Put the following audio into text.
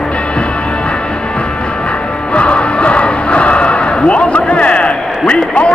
Once again, we are.